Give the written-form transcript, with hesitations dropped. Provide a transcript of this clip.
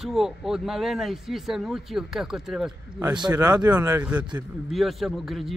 Čuo od malena i svi sam naučio kako treba. A jesi radio negde ti? Bio sam u.